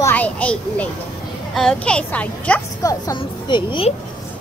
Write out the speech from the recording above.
I ate later. Okay, so I just got some food.